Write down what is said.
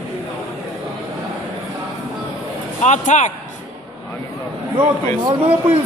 Attack! Bra Tom, armarna på.